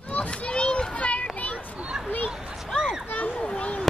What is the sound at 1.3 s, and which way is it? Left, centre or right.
Children playing, left.